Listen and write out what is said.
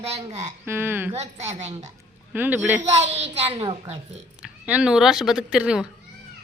ಗೊತ್ತಾದಂಗ. ಹ್ಞೂ ಬಿಡಿ. ಈಗ ಈಟನ್ನು ಹೋಗ್ಕೋತಿ. ಏನು 100 ವರ್ಷ ಬದುಕ್ತೀರಿ ನೀವು.